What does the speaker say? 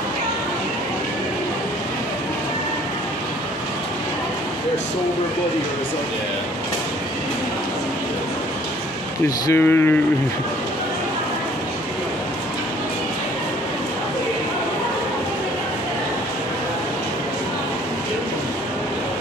They're sober buddy or something. Yeah.